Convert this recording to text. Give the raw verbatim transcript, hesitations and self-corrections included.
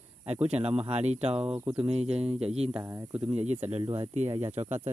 Ai cũng chẳng là một hà đi cho cô tụi mình giờ yên ta cô tụi mình giờ sẽ lùa lùa tia giờ cho các.